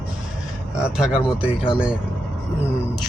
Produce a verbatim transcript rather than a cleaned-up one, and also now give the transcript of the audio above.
থাকার মতো এখানে।